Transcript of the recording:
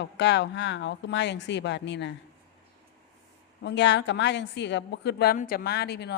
995 เอาคือมาจั่งซี้บาดนี้นะ บางอย่างมันก็มาจั่งซี้ ก็บ่คิดว่ามันจะมาเด้พี่น้อง